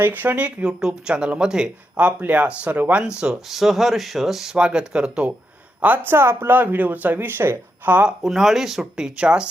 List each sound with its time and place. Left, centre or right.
0.0 s speech: right
3.5 s speech: centre
4.5 s speech: centre
5.8 s speech: right
7.9 s speech: right
8.2 s speech: centre